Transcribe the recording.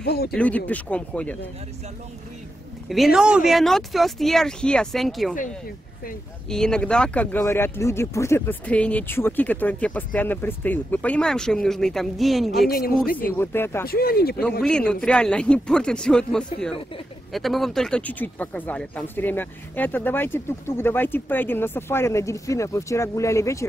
Люди пешком ходят. We know we are not first year here, thank you. Thank you. Thank you. И иногда, как говорят люди, портят настроение чуваки, которые к тебе постоянно пристают. Мы понимаем, что им нужны там деньги, А мне не нужны деньги? экскурсии, Вот это. Почему они не понимают, Но, блин, вот реально, они портят всю атмосферу. Это мы вам только чуть-чуть показали. Там все время, это давайте тук-тук, давайте поедем на сафари, на дельфинов. Мы вчера гуляли вечером.